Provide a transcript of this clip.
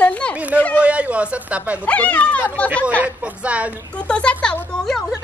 Mi nekoyaiwon setup any, ngot komi chito nekokorek boxer anyun. Koto setup, koto.